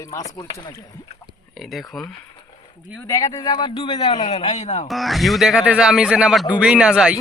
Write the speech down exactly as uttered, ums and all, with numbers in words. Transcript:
মাছ পড়ছে না? এই দেখুন, ভিউ দেখাতে যাবার ডুবে যাও না কেন? ভিউ দেখাতে যা আমি যেন আবার ডুবেই না যাই।